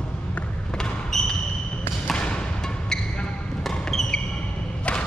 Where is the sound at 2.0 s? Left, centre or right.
Centre.